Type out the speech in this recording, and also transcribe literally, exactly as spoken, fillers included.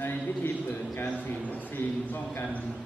ในพิธีเปิดการฉีดวัคซีนป้องกัน